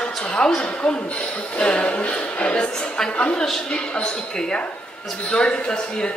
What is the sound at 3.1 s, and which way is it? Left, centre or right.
Speech, left.